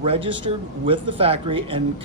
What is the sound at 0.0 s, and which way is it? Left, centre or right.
Speech, centre.